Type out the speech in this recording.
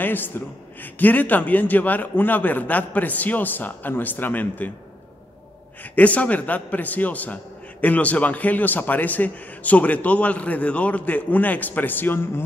Maestro quiere también llevar una verdad preciosa a nuestra mente. Esa verdad preciosa en los evangelios aparece sobre todo alrededor de una expresión.